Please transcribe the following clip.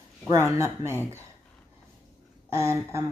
Ground nutmeg. And I'm